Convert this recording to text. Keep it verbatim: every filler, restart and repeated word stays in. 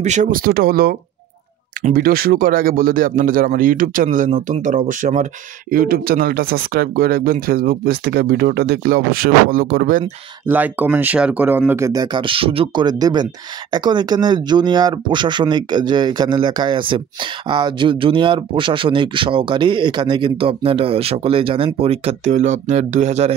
বিষয়বস্তুটা হলো, ভিডিও শুরু করার আগে বলে দিই, আপনারা যারা আমার ইউটিউব চ্যানেলে নতুন তারা অবশ্যই আমার ইউটিউব চ্যানেলটা সাবস্ক্রাইব করে রাখবেন। ফেসবুক পেজ থেকে ভিডিওটা দেখলে অবশ্যই ফলো করবেন, like comment share করে অন্যকে দেখার সুযোগ করে দেবেন। এখন এখানে জুনিয়র প্রশাসনিক যে এখানে লেখাই আছে জুনিয়র প্রশাসনিক সহকারী, এখানে কিন্তু আপনারা সকলেই জানেন পরীক্ষার্থী হলো আপনার দুই হাজার।